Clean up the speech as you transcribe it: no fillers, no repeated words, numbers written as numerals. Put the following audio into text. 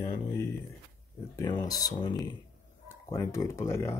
E eu tenho uma Sony 48 polegadas.